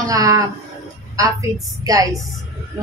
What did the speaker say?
Mga aphids guys. No?